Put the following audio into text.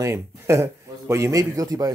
But you may be guilty by